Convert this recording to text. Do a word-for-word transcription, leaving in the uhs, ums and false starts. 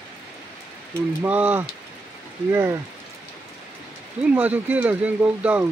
Tun hma nge tun hma chu khi lo hian go down.